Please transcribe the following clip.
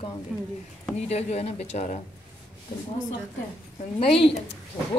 कहाँ गई नीडल जो है ना बेचारा। बहुत सख्त है। नहीं।